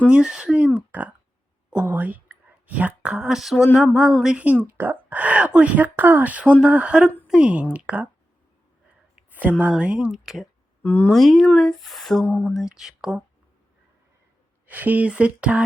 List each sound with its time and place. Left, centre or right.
0.1 s speech: centre
1.7 s whispering: right
3.1 s a sound: centre
3.9 s speech: centre
4.8 s a woman's voice: right
9.4 s a woman's voice: right
10.1 s speech: centre
10.8 s speech: left
11.1 s speech: centre
12.2 s speech: left
12.5 s speech: centre
14.7 s a woman's voice: right